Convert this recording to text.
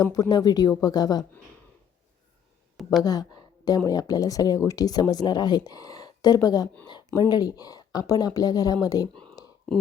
संपूर्ण व्हिडिओ बघावा, बघा, त्यामुळे आपल्याला सगळ्या गोष्टी समजणार आहेत. तर बघा मंडळी, आपण आपल्या घरामध्ये.